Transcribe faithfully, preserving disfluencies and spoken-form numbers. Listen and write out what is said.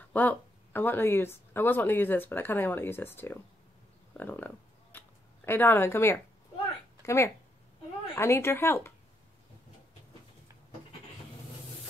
Well, I want to use, I was wanting to use this, but I kind of want to use this too. I don't know. Hey, Donovan, come here. What? Come here. What? I need your help.